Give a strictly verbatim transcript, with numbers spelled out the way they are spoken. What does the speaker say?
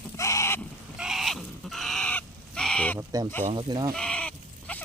โอเคครับแต้มสองครับพี่น้อง